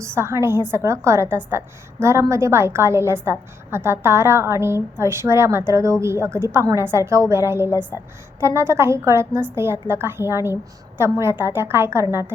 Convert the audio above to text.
उत्साहाने हे सगळं करत असतात. घरामध्ये बायका आलेल्या असतात. आता तारा आणि ऐश्वर्या मात्र दोघी अगदी पाहुण्यासारख्या उभ्या राहिलेल्या असतात. त्यांना तर काही कळत नसतं यातलं काही आणि त्यामुळे आता त्या काय करणार? तर.